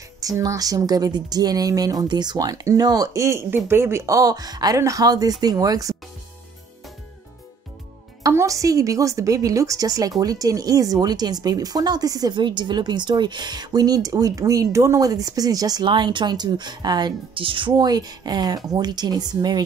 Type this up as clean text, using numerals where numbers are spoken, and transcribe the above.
Tinashe Mugabe, the DNA man on this one. No, the baby, oh, I don't know how this thing works. I'm not saying because the baby looks just like Holy Ten is Holy Ten's baby. For now, this is a very developing story. We don't know whether this person is just lying, trying to destroy Holy Ten's marriage.